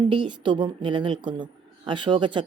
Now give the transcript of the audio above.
സ്തൂപം നിലനിൽക്കുന്നു. അശോക.